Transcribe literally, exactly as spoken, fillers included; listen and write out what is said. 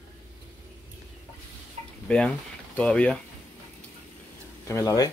Vean, todavía que me lavé.